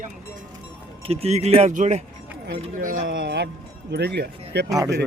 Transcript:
किती इकली आज जोड्या? 8 जोड्या. 8.